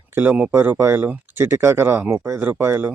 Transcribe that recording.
Kilo 30 రూపాయలు, చిట్టి కాకర 35 రూపాయలు.